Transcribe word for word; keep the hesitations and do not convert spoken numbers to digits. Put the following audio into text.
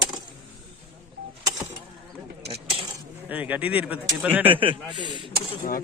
గట్టి తిరుపతి తిరుపతి.